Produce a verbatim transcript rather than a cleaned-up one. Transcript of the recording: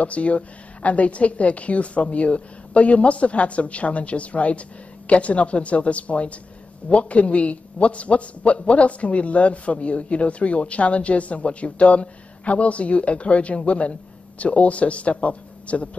Up to you and they take their cue from you. But you must have had some challenges, right? Getting up until this point. What can we, what's, what's, what, what else can we learn from you, you know, through your challenges and what you've done? How else are you encouraging women to also step up to the plate?